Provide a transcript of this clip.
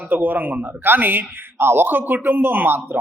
అంత ఘోరంగా ఉన్నారు. కానీ ఒక కుటుంబం మాత్రం.